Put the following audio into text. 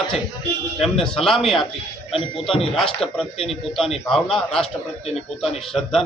સાથે તેમને સલામી આપી અને પોતાની રાષ્ટ્ર પ્રત્યેની પોતાની ભાવના, રાષ્ટ્ર પ્રત્યેની પોતાની શ્રદ્ધા.